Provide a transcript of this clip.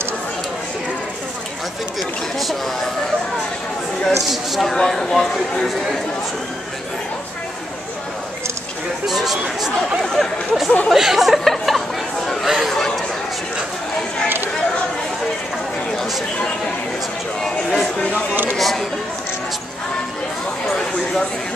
I think that it's You guys scarier, sort of impending suspense that I really liked about the script. And Austin did an amazing job pacing in this movie.